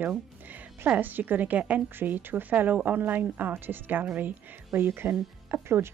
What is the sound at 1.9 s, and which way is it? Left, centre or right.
Speech, right.